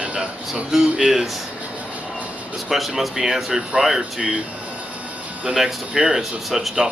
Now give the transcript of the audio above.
And so who is, this question must be answered prior to the next appearance of such